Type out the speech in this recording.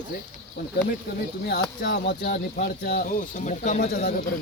पण कमीत कमी तुम्ही आजच्या आमच्या निफाडच्या मुक्कामाच्या जागेपर्यंत.